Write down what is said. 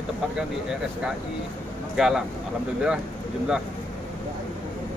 Ditempatkan di RSKI Galang. Alhamdulillah jumlah.